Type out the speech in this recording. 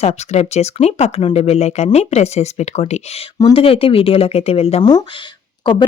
Subscribe చేసుకుని పక్కనుండే bell ఐకాన్ని press చేసి పెట్టుకోండి. ముందుగా అయితే వీడియోలోకి అయితే వెళ్దాము. కొబ్బరి.